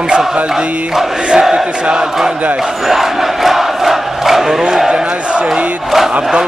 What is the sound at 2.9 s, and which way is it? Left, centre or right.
Crowd, centre.